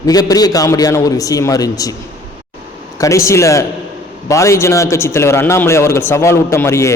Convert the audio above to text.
மிகப்பெரிய காமெடியான ஒரு விஷயமா இருந்துச்சு. கடைசியில் பாரதிய ஜனதா கட்சி தலைவர் அண்ணாமலை அவர்கள் சவால் விட்ட மாதிரியே.